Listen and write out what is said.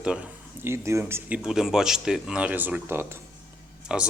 І дивимось, і будемо бачити на результат. А